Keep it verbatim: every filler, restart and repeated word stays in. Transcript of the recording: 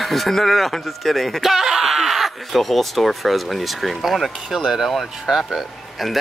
No, no, no, I'm just kidding. The whole store froze when you screamed. I want to kill it. I want to trap it. And then